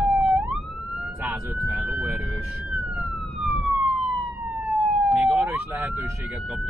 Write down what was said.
150 lóerős. Még arra is lehetőséget kaptunk,